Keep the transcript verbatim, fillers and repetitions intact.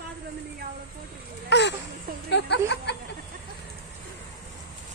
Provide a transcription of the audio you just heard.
பார்த்துட்டு வந்து நீங்க அவ்வளோ போட்டிருக்கீங்களே சொல்றீங்கன்னு சொல்லுவாங்க.